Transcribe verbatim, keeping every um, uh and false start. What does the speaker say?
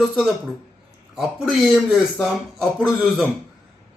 వస్తుంది. అప్పుడు అప్పుడు ఏం చేస్తాం, అప్పుడు చూద్దాం.